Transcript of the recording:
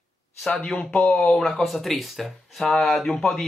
Sa di un po' una cosa triste, sa di un po' di